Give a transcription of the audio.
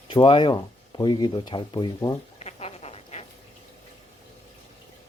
좋아요. 보이기도 잘 보이고.